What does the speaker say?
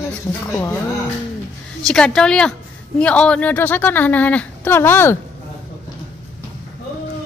Chỉ cả trâu liền nhiều nửa trâu sách con này này này tôi lơ.